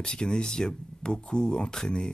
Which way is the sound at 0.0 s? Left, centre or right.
Left.